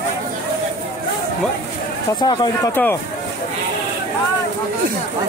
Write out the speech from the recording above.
চাচা কত?